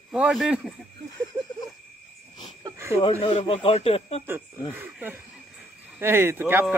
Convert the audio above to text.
ए, तू कॅप.